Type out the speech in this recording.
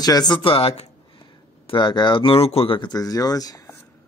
Получается так. Так, а одной рукой как это сделать?